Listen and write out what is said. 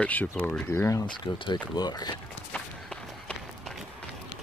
Ship over here. Let's go take a look.